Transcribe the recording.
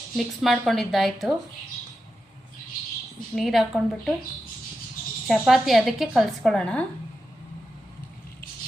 Mix ಮಾಡ್ಕೊಂಡಿದ್ದಾಯಿತು. ನೀರು ಹಾಕ್ಕೊಂಡ್ಬಿಟ್ಟು ಚಪಾತಿ ಅದಕ್ಕೆ ಕಲಿಸ್ಕೊಳ್ಳೋಣ.